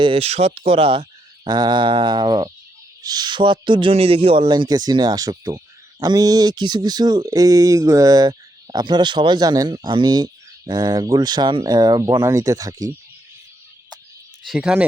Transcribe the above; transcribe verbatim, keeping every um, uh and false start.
শতকরা সোয়াত্তর জনই দেখি অনলাইন ক্যাসিনোয় আসক্ত। আমি কিছু কিছু এই আপনারা সবাই জানেন আমি গুলশান বনানীতে থাকি। সেখানে।